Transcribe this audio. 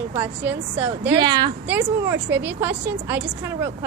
Questions. So there's one more trivia questions. I just kind of wrote